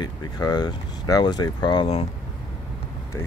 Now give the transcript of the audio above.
Because that was their problem. They